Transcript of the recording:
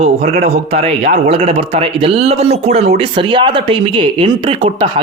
ಹೊರಗಡೆ ಹೋಗ್ತಾರೆ, ಯಾರು ಒಳಗಡೆ ಬರ್ತಾರೆ, ಇದೆಲ್ಲವನ್ನು ಕೂಡ ನೋಡಿ ಸರಿಯಾದ ಟೈಮಿಗೆ ಎಂಟ್ರಿ ಕೊಟ್ಟ.